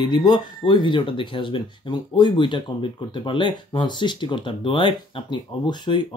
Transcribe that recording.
দিব, ওই ভিডিওটা দেখে আসবেন এবং ওই বইটা কমপ্লিট করতে পারলে মহান সৃষ্টিকর্তার দোয়ায় আপনি অবশ্যই।